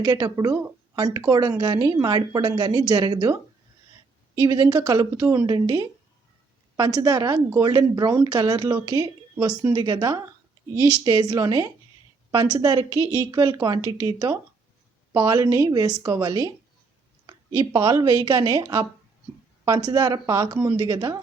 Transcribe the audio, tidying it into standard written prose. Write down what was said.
కరిగేటప్పుడు అంటుకోవడం కానీ మాడిపోవడం కానీ జరగదు. ఈ విధంగా కలుపుతూ ఉండండి. పంచదార గోల్డెన్ బ్రౌన్ కలర్లోకి వస్తుంది కదా, ఈ స్టేజ్లోనే పంచదారకి ఈక్వల్ క్వాంటిటీతో పాలుని వేసుకోవాలి. ఈ పాలు వేయగానే ఆ పంచదార పాకం ఉంది కదా,